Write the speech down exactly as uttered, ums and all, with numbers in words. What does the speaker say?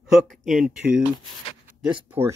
hook into this portion.